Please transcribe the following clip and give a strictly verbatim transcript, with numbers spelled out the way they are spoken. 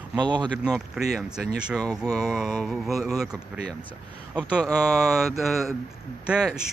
Малого дрібного підприємця, ніж в, в великого підприємця. Тобто е, те, що